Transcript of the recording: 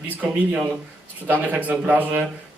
Blisko milion sprzedanych egzemplarzy.